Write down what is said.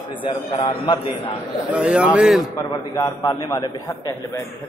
ज़ियारत करार मत देना। आमीन। परवरदिगार पालने वाले बेहक अहले बैत।